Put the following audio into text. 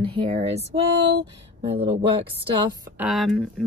Here as well, my little work stuff.